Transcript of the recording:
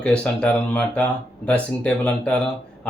Case అంటారనమాట, dressing table అంటారు.